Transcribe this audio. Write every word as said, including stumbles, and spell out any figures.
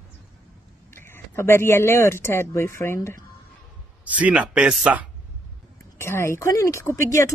Habari ya leo, retired boyfriend. Sina pesa. Kai, kwani nikikupigia tu?